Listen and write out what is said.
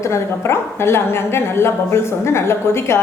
ஊற்றுனதுக்கப்புறம் நல்லா அங்கங்கே நல்லா பபுள்ஸ் வந்து நல்லா கொதிக்க.